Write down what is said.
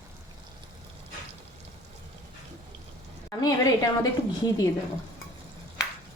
আমি এবারে এটার মধ্যে একটু ঘি দিয়ে দেবো।